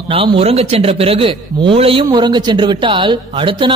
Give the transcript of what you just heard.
நாம் உறங்கச் சென்ற பிறகு மூளையும் உறங்கச் சென்று விட்டால் அடுத்த